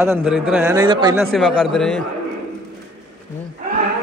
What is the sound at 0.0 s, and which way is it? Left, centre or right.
A man's voice, centre.